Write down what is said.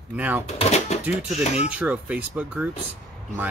Now, due to the nature of Facebook groups, my